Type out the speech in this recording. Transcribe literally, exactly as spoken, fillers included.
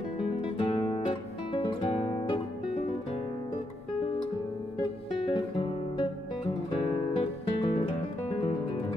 (no speech)